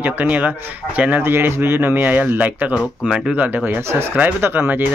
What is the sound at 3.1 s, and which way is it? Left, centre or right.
Speech, centre.